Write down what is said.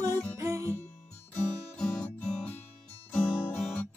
With pain.